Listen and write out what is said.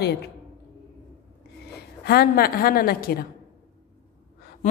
هان نكرة.